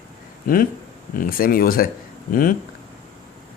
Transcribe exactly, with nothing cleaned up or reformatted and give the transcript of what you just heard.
응? 응, 쌤이 요새, 응?